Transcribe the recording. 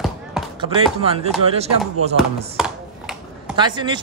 Qibray tumanida joylashgan bu bozorimiz. Tayson.